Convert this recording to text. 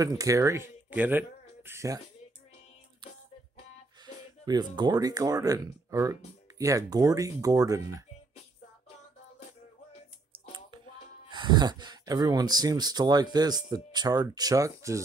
And carry. Get it? Yeah. We have Gordy Gordon. Or, yeah, Gordy Gordon. Everyone seems to like this. The Charred Chuck.